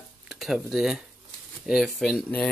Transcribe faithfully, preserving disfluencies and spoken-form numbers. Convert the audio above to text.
Cover the everything there.